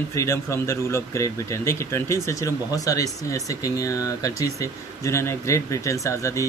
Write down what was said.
Freedom from the rule of Great Britain. देखिए 20th century में बहुत सारे ऐसे कंट्रीज थे जिन्होंने ग्रेट ब्रिटेन से आज़ादी।